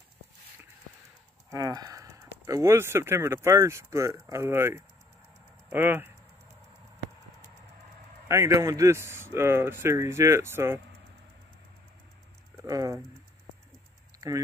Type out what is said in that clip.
It was September the 1st, but I was like, I ain't done with this series yet, so I mean,